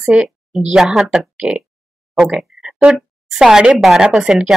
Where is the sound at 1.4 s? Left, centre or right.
Centre.